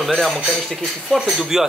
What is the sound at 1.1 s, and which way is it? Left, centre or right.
Speech, centre.